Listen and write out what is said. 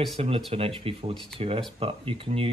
Very similar to an HP42S, but you can